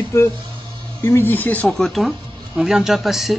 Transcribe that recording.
Peu humidifier son coton. On vient déjà passer.